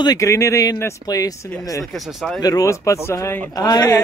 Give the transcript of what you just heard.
The greenery in this place and like a society, the rosebuds, aye. Aye.